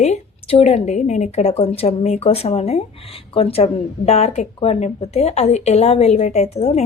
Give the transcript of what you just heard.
చూడండి, నేను ఇక్కడ కొంచెం మీకోసమని కొంచెం డార్క్ ఎక్కువ నింపితే అది ఎలా వెల్వెట్ అవుతుందో నేను.